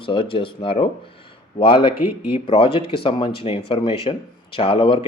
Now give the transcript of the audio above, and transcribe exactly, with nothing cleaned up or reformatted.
Search చేస్తున్నారో వాళ్ళకి ఈ ప్రాజెక్ట్కి సంబంధించిన ఇన్ఫర్మేషన్ చాలా వరకు.